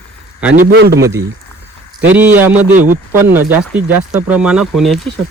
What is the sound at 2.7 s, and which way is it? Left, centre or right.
Speech, right.